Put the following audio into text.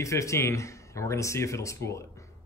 15, and we're gonna see if it'll spool it.